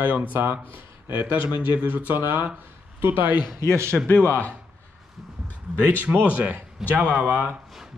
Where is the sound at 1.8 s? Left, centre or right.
Right.